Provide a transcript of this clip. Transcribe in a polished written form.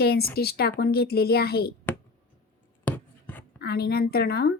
Chain stitch टाकून घेतलेली आहे आणि नंतर ना.